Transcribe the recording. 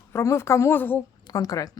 Промивка мозку конкретно.